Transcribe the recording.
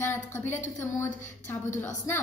كانت قبيلة ثمود تعبد الأصنام.